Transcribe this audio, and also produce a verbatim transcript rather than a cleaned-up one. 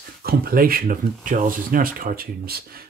Compilation of Giles's nurse cartoons.